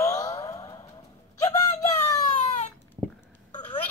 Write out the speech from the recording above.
Jibanyan! Pretty.